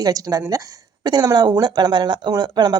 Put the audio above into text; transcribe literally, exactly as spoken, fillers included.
കഴിച്ചിട്ടുണ്ടായിരുന്നില്ല. അപ്പോഴത്തേനും നമ്മൾ ആ ഊണ് വിളമ്പാനുള്ള ഊണ് വിളമ്പാൻ.